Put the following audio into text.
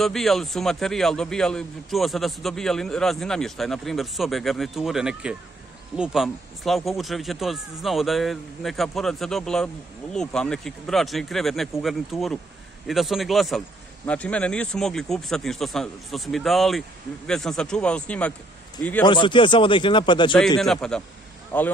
Dobijali su materijal, dobijali, čuo sam da su dobijali razni namještaj, na primjer sobe, garniture neke, lupam, Slavko Vučević je to znao da je neka porodica dobila, lupam, neki bračni krevet, neku garnituru i da su oni glasali. Znači, mene nisu mogli kupiti sa tim što su mi dali, već sam sačuvao snimak i Oni su htjeli samo da ih ne napada, da ih ne napadam. Ali